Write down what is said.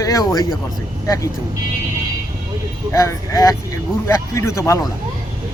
এও হইয়া করছে, একই তো, এক গুরু এক পিঠও তো ভালো না।